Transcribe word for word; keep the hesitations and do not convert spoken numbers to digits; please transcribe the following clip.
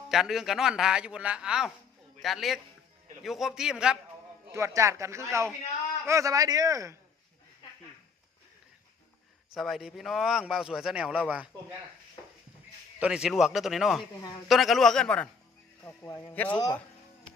จานเอื้องก็นอนถ่ายอยู่บนละเอาจานเล็ก อยู่ครบทีมครับ จวดจาดกันคือเก่าเออสบายดี สบายดีพี่น้องบ่าวสวยซะแนวแล้ววะ ตัวนี้สิลวกเด้อตัวนี้เนาะตัวนั้นก็ลวกเกินบ่นั่น เฮ็ดสุกบ่?